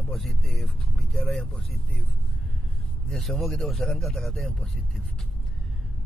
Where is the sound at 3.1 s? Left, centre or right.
Centre.